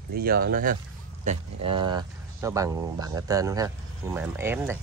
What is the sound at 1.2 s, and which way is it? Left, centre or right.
Speech, centre.